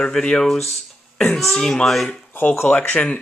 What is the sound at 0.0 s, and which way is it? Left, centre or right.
Speech, centre.